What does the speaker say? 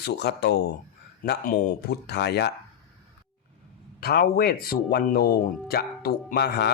สุคโต นะโมพุทธายะ ท้าวเวสสุวรรณโนจตุมหา